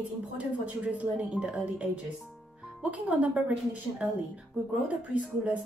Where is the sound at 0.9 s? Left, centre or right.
Right.